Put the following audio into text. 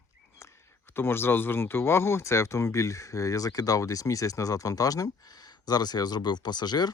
Хто може зразу звернути увагу, цей автомобіль я закидав десь місяць назад вантажним. Зараз я його зробив пасажир.